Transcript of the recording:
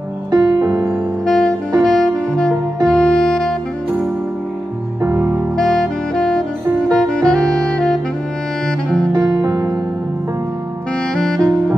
(no speech)